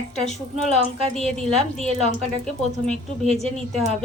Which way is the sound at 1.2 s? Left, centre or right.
Centre.